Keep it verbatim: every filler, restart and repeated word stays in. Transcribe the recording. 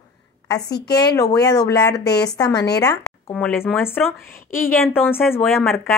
Así que lo voy a doblar de esta manera, como les muestro, y ya entonces voy a marcar.